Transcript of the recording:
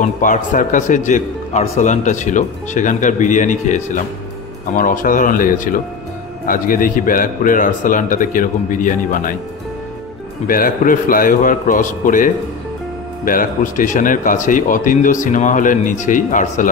Park সার্কাসের যে আরসালানটা ছিল সেখানকার বিরিয়ানি খেয়েছিলাম, আমার অসাধারণ লেগেছিল। আজকে দেখি ব্যারাকপুরের আরসালানটাতে কীরকম বিরিয়ানি বানায়। ব্যারাকপুরের ফ্লাইওভার ক্রস করে ব্যারাকপুর স্টেশনের কাছেই অতীন্দ্র সিনেমা হলের নিচেই আরসালান।